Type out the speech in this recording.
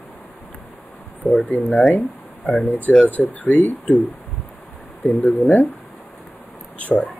49, আর নিচে আছে 3 2, 3 দুগুণে 6।